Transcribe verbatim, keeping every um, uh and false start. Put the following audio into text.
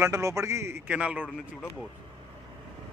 అంటే లోపలికి ఈ కెనాల్ రోడ్డు నుంచి కూడా పోవచ్చు.